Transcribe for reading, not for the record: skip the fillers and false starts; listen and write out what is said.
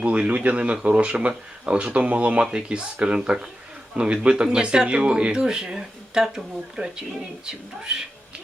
Були людяними, хорошими, але що то могло мати якийсь, скажімо так, ну, відбиток на Ні, тато сім'ю був дуже, тато був проти німців дуже.